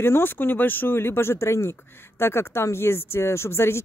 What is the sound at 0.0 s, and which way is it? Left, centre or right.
Speech, left.